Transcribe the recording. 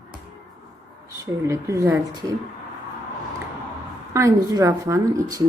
Şöyle düzelteyim. Aynı zürafanın içine.